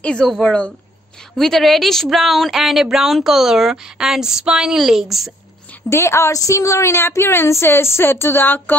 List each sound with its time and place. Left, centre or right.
0.0 s speech: centre
1.3 s speech: centre
5.9 s a woman's voice: left